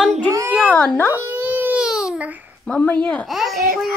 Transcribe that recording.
Juliana. Mamaya.